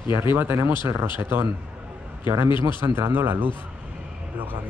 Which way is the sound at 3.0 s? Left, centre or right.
Right.